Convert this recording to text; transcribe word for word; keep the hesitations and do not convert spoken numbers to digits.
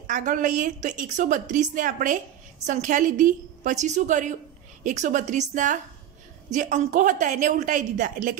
આગળ લઈએ તો એકસો બત્રીસને આપણે સંખ્યા લીધી, પછી શું કર્યું? એકસો બત્રીસના જે અંકો હતા એને ઉલટાઈ દીધા, એટલે.